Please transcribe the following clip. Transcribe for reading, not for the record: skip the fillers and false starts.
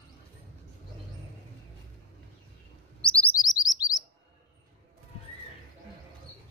(no speech)